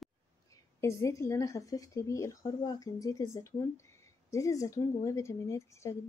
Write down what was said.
الزيت اللي أنا خففت بيه الخروع كان زيت الزيتون. زيت الزيتون جواه فيتامينات كتيرة جدا.